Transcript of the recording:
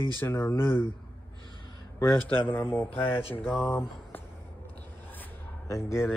Piece in there new. Rest of it I'm gonna patch and gum and get